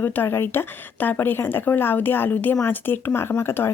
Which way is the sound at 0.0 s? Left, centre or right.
Left.